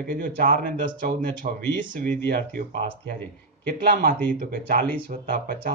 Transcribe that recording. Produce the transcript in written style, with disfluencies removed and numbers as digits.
કે જો 4 ને 10, 14 ને 6, 20 વિદ્યાર્થીઓ પાસ થયા છે. કેટલામાંથી? તો કે 40 વત્તા 50.